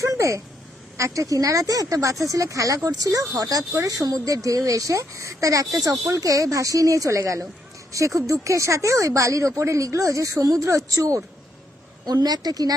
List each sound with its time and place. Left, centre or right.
0.0 s a sound: right
0.9 s speech: right
12.0 s a woman's voice: right